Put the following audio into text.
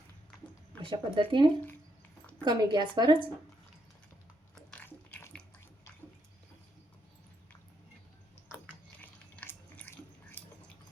अशा पद्धतीने कमी गॅसवरच.